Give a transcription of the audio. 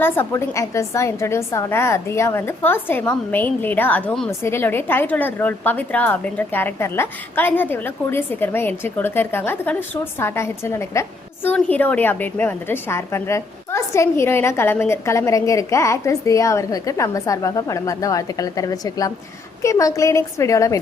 Supporting actress தான் introduce ஆன தியா வந்து ஃபர்ஸ்ட் டைமாக மெயின் லீடாக, அதுவும் சீரியலோடைய டைட்டிலர் ரோல் பவித்ரா அப்படின்ற கேரக்டரில் கலைஞர் டிவியில் கூடிய சீக்கிரமே என்ட்ரி கொடுக்க இருக்காங்க. அதுக்கான ஷூட் ஸ்டார்ட் ஆகிடுச்சுன்னு நினைக்கிறேன். சூன் ஹீரோடைய அப்டேட்டுமே வந்துட்டு ஷேர் பண்ணுறேன். ஃபர்ஸ்ட் டைம் ஹீரோயினாக களமிறங்க இருக்க ஆக்ட்ரஸ் தியா அவர்களுக்கு நம்ம சார்பாக மனமார்ந்த வாழ்த்துக்களை தெரிவிச்சுக்கலாம். ஓகே மக்களே, நெக்ஸ்ட் வீடியோவில்.